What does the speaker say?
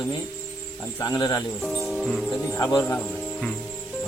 तुम्ही आणि चांगलं राहिले व्यवस्थित, कधी घाबरणार नाही.